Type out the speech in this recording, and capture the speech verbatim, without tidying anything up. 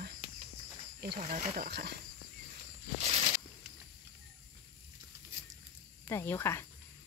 เอถอดแล้วจะดอกค่ะ แต่อยู่ค่ะ